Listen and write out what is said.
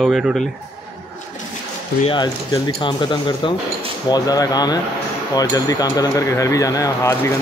हो गया टोटली। तो भैया आज जल्दी काम ख़त्म करता हूँ, बहुत ज़्यादा काम है और जल्दी काम ख़त्म करके घर भी जाना है और हाथ भी।